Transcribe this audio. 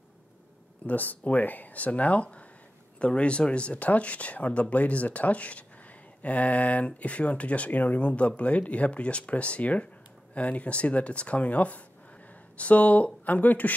this way. So now the razor is attached, or the blade is attached, and if you want to just remove the blade, you have to just press here, and you can see that it's coming off. So I'm going to